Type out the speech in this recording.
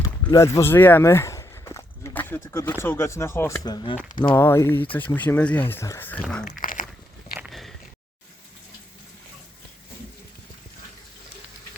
Ledwo żyjemy. Żeby się tylko doczołgać na hostel, nie? No i coś musimy zjeść zaraz chyba.